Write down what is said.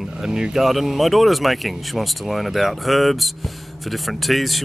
A new garden my daughter's making. She wants to learn about herbs for different teas she